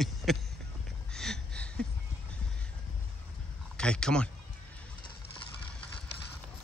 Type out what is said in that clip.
Okay, come on.